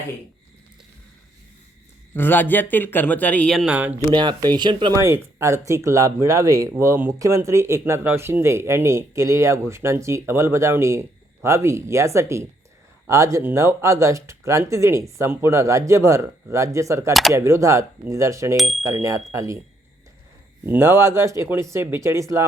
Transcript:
आहे. राज्यातील कर्मचारी यांना जुन्या पेन्शनप्रमाणेच आर्थिक लाभ मिळावे व मुख्यमंत्री एकनाथराव शिंदे यांनी केलेल्या घोषणांची अंमलबजावणी व्हावी यासाठी आज 9 ऑगस्ट क्रांतिदिनी संपूर्ण राज्यभर राज्य सरकारच्या विरोधात निदर्शने करण्यात आली. 9 ऑगस्ट 1942ला.